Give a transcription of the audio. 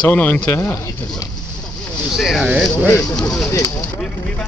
Ta nog inte här. Nej, så är det.